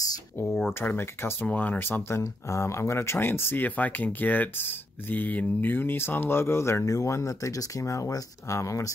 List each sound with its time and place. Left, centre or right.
0.7 s speech: left
2.2 s speech: left
3.6 s speech: left